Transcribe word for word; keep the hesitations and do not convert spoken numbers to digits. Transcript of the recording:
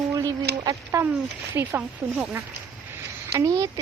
รีวิวแอตตัมสี่สองศูนย์หก นะ อันนี้ติด